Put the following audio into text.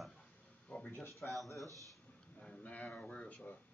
Well, we just found this, and now where's a